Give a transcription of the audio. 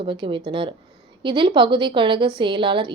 துவக்கி வைத்தனர். இதில் பகுதி கழக செயலாளர்.